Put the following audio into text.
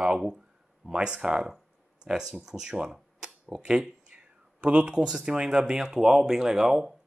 Algo mais caro. É assim que funciona, ok? Produto com um sistema ainda bem atual, bem legal.